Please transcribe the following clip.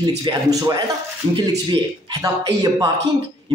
لك تبيع هذا المشروع هذا، يمكن لك تبيع حدا اي parking.